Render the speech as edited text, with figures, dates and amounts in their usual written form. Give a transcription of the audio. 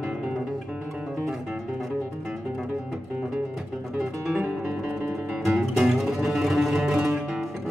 (no speech)